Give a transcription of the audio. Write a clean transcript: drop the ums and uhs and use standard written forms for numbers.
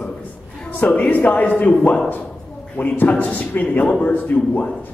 Focus. So these guys do what? When you touch the screen, the yellow birds do what?